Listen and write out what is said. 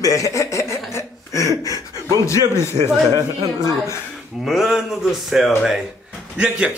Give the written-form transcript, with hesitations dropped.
Bom dia, princesa. Bom dia, pai. Mano do céu, velho. E aqui?